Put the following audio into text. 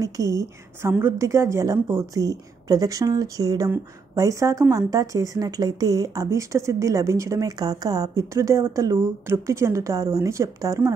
సమృద్ధిగా జలం పోసి ప్రదక్షిణలు చేయడం వైశాఖం అంతా చేసినట్లయితే అభీష్ట సిద్ధి లభించడమే కాక పితృదేవతలు తృప్తి చెందుతారు అని చెప్తారు మన.